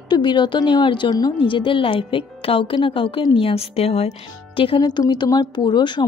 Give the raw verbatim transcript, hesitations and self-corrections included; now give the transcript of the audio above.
একটু বিরত নেওয়ার জন্য নিজেদের লাইফে কাউকে না কাউকে নিয়ে আসতে হয়, যেখানে তুমি তোমার পুরো।